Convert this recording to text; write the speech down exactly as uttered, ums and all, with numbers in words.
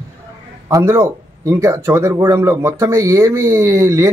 అందులో ఇంకా చౌదరిగూడెంలో మొత్తమే ఏమీ లేని.